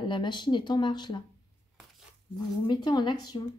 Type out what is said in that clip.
La machine est en marche là. Vous vous mettez en action.